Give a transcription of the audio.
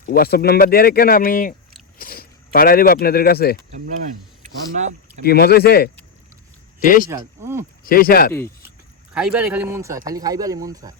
WhatsApp number দিয়ে রেখেন, আমি পাঠাই দিব আপনাদের কাছে। ক্যামেরাম্যান কি মজা হয়েছে? টেস্ট সেই স্বাদ। খাইবারে খালি মন চায়, খালি খাইবারে মন চায়।